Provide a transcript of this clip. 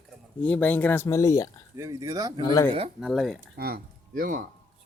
ఈ భయంకరమైన స్మెల్ ఇయ్య. ఏమి ఇది కదా? నల్లవే నల్లవే. ఏమో.